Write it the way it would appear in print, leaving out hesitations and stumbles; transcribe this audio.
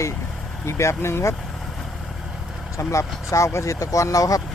อีกแบบหนึ่งครับ สำหรับชาวเกษตรกรเราครับ